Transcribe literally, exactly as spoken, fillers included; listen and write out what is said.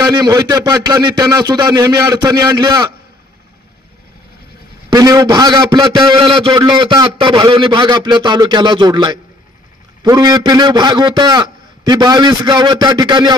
आणि मोहिते पाटलांनी त्यांना सुद्धा नेहमी अडचणी आणल्या. पिलीव भाग आपला त्यावेळेला जोडला होता, आत्ता भाळवणी भाग आपल्या तालुक्याला जोडलाय. पूर्वी पिलीव भाग होता, ती बावीस गावं त्या ठिकाणी.